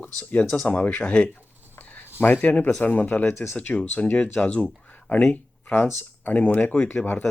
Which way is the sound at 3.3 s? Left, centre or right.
Left.